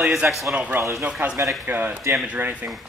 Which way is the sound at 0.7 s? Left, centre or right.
Right.